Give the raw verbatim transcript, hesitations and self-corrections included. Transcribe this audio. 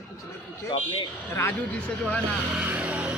कुछ नहीं पूछे। तो आपने राजू जी से जो है ना।